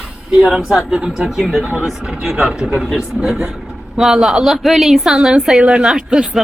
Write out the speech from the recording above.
Bir yarım saat dedim takayım dedim. O da sıkıntı yok abi, takabilirsin dedi. Vallahi Allah böyle insanların sayılarını arttırsın.